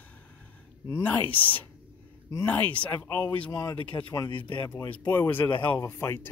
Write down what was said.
Nice. Nice. I've always wanted to catch one of these bad boys. Boy, was it a hell of a fight,